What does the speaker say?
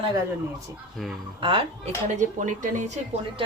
গাজর নিয়েছি। আর এখানে যে পনিরটা নিয়েছি, পনিরটা।